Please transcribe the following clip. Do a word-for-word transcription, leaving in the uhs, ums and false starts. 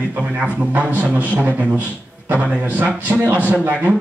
तपाईँले आफ्नो मनसँग सोधिदिनुहोस्, तपाईँलाई यो साँच्ची नै असल लाग्यो।